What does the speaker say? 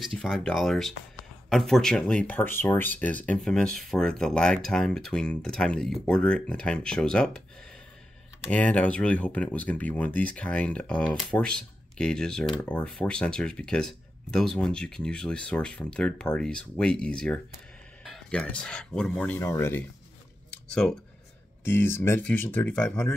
$65. Unfortunately, PartSource is infamous for the lag time between the time that you order it and the time it shows up. And I was really hoping it was going to be one of these kind of force gauges or force sensors, because those ones you can usually source from third parties way easier. Guys, what a morning already. So these Medfusion 3500.